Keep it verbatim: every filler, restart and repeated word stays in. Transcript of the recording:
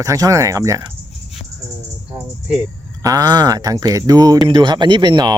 ทางช่องไหนครับเนี่ย เอ่อทางเพจ อ่าทางเพจดูดูครับ อันนี้เป็นหน่อ